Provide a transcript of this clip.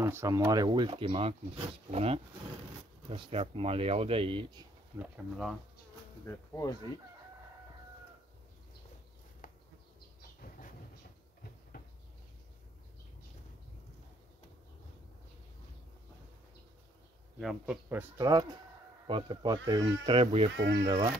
Să moare ultima, cum se spune. Astea acum le iau de aici, ducem la depozit. Le-am tot păstrat, poate îmi trebuie pe undeva.